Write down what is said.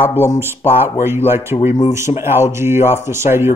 Problem spot where you like to remove some algae off the side of your